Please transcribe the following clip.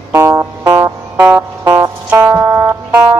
(no speech)